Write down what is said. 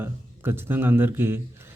ఖచ్చితంగా అందరికీ.